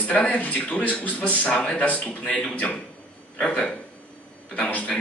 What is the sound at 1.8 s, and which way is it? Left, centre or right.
Speech, left.